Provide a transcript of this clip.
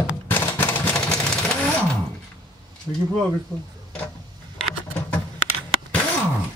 Making progress, bro.